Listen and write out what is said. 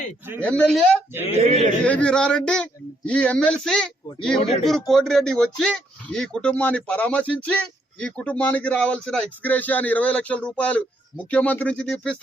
MLA JB రారెడ్డి, ఈ MLC, ఈ ముగ్గురు కోటిరెడ్డి వచ్చి ఈ కుటుంబాన్ని పరామర్శించి ఈ కుటుంబానికి రావాల్సిన ఎక్స్గ్రేషియాని 20 లక్షల రూపాయలు ముఖ్యమంత్రి నుంచి తెప్పిస్తా.